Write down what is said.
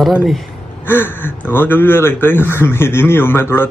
नहीं। वहाँ कभी कभी लगता है कि मैं मेरी नहीं हूँ, मैं थोड़ा।